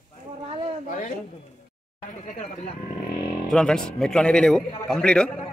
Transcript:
చూడండి ఫ్రెండ్స్, మెట్లు అనేవి లేవు కంప్లీట్.